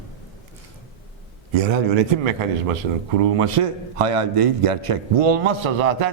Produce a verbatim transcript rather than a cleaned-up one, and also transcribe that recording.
Yerel yönetim mekanizmasının kurulması hayal değil, gerçek. Bu olmazsa zaten